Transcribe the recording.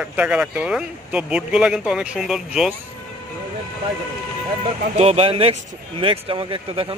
টাকা রাখতে পারবেন। তো বুটগুলো কিন্তু অনেক সুন্দর, জোস। তো ভাই নেক্সট আমাকে একটা দেখান।